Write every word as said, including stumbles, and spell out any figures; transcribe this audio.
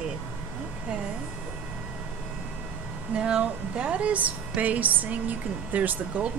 Okay. Now that is facing, you can, there's the golden